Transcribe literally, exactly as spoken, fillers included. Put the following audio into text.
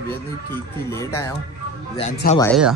तबीयत नहीं ठीक थी, लेट आया हूँ। जैन साहब आए।